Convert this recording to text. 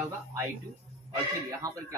होगा I2, और फिर यहाँ पर क्या।